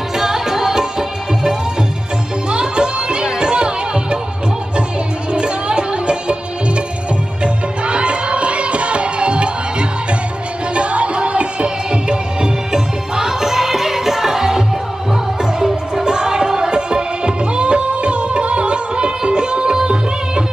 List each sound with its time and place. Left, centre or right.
0.2 s music: centre
2.5 s music: right
5.3 s music: right
7.4 s music: right; by 14.6 s centre
15.6 s music: right